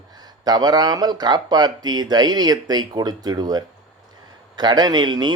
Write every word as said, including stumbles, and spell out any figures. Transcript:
தவறாமல் காப்பாற்றி தைரியத்தை கொடுத்திடுவர். கடனில் நீ.